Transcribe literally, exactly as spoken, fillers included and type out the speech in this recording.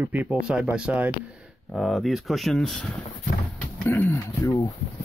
People side by side. Uh, these cushions do.